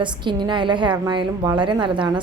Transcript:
സ്കിന്നിനായാലും ഹെയറിനായാലും വളരെ നല്ലതാണ്.